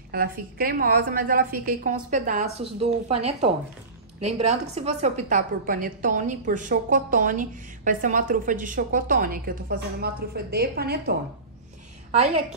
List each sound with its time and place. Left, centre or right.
0.1 s a woman's voice: right
12.1 s a woman's voice: centre